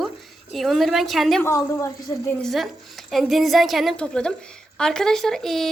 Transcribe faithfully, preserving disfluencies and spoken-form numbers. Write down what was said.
E, onları ben kendim aldım arkadaşlar denizden. Yani denizden kendim topladım. Arkadaşlar e,